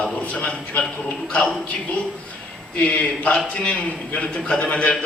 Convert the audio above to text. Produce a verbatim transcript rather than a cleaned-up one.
Doğrusu hemen hükümet kuruldu. Kaldı ki bu e, partinin yönetim kademelerinde.